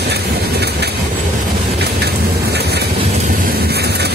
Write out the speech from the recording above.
(no speech)